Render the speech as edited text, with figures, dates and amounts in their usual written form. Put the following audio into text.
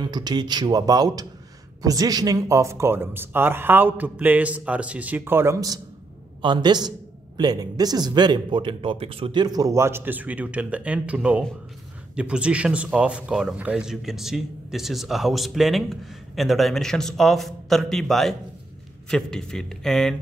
To teach you about positioning of columns or how to place RCC columns on this planing. This is very important topic, so therefore watch this video till the end to know the positions of column. Guys, you can see this is a house planing in the dimensions of 30 by 50 feet, and